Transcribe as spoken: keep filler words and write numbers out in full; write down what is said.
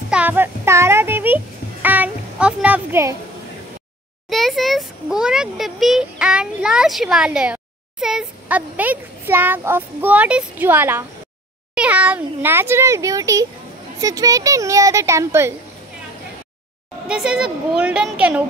Tara Devi and of Navgrah. This is Gorakh Dibbi and Lal Shivalaya. This is a big flag of Goddess Jwala. We have natural beauty situated near the temple. This is a golden canopy.